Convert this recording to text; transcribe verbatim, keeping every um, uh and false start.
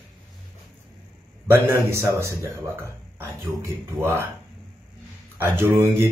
Bannange, Ssaabasajja Kabaka ajoogeddwa, ajolonge.